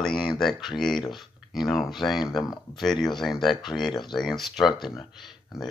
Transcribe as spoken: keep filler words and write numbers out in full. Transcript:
Ain't that creative. You know what I'm saying? Them videos ain't that creative. They instructing her. And they